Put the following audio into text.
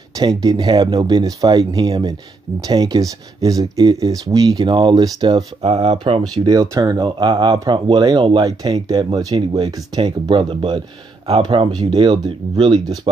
Tank didn't have no business fighting him, and Tank is weak and all this stuff. I promise you they'll turn on. Well, they don't like Tank that much anyway, because Tank a brother, but I promise you they'll really despise.